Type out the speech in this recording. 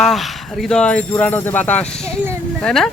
হৃদয় জুড়ানো যে বাতাস, তাই না?